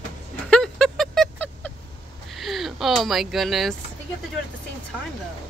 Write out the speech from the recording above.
Oh my goodness. I think you have to do it at the same time though.